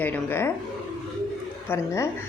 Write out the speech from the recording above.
ஆகிடுங்க. பாருங்கள்.